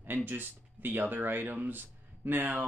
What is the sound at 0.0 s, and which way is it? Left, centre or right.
Speech, right.